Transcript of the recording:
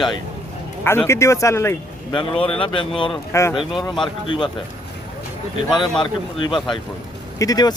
आई. अजून किती दिवस चालेल आहे? बेंगलोर है ना, बेंगलोर. हाँ. बेंगलोर में मार्केट रिवर्स है, हमारे मार्केट रिवर्स आई थोड़ी. किती दिवस?